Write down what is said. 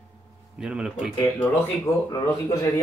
Yo no me lo explico. Porque lo lógico sería.